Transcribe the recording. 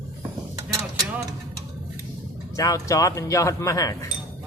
เจ้าจอร์จ เจ้าจอร์ดมันยอดมาก